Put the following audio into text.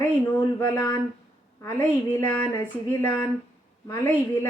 நூல்வலான் அலைவிலா நசிவிலான் மலைவிலா.